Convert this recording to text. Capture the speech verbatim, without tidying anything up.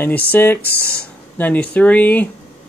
ninety-six, ninety-three.